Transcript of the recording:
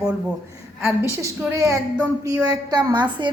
বলবো। আর বিশেষ করে একদম প্রিয় একটা মাছের।